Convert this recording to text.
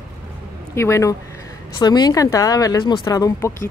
Y bueno, estoy muy encantada de haberles mostrado un poquito.